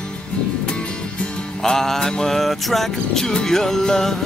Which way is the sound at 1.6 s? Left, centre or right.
Centre.